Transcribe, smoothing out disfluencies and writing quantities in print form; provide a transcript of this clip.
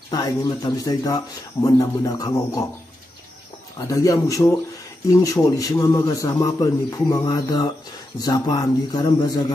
ꯇꯥꯛꯏꯉꯩ ꯃꯇꯝꯁꯤꯗꯩꯗ ꯃꯨꯟꯅ ꯃꯨꯟꯅ ꯈꯪꯍꯧꯀꯣ। ꯑꯗꯒꯤ ꯑꯃꯨꯛꯁꯨ ꯏꯪ ꯁꯣꯛ 1945ꯗ ꯖꯄꯥꯟꯒꯤ ꯀꯔꯝꯕ ꯖꯒꯥ।